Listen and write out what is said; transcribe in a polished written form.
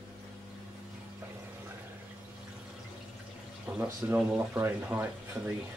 And that's the normal operating height for the